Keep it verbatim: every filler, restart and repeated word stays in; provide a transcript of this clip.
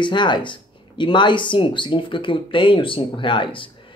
Reais. E mais cinco significa que eu tenho cinco reais.